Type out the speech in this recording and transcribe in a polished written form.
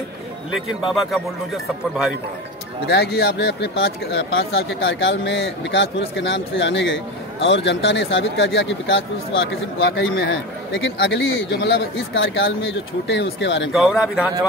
लेकिन बाबा का बुलडोजर सब पर भारी पड़ा। विधायक जी, आपने अपने 5 साल के कार्यकाल में विकास पुरुष के नाम से जाने गए और जनता ने साबित कर दिया कि विकास पुरुष वाकई में है, लेकिन अगली जो मतलब इस कार्यकाल में जो छूटे हैं उसके बारे में। गौरा विधानसभा।